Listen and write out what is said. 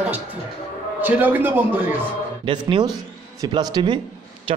আসতো, সেটাও কিন্তু বন্ধ হয়ে গেছে। Desk news, C plus TV.